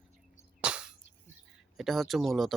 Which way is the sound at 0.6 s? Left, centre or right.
Centre.